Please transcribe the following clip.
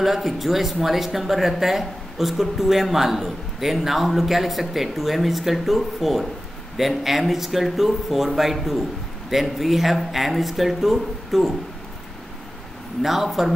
बोला कि जो स्मॉलेस्ट नंबर रहता है उसको 2m मान लो। Then now हम लोग क्या लिख सकते हैं, 2m is equal to 4, then m is equal to 4/2, then we have m is equal to 2। Now.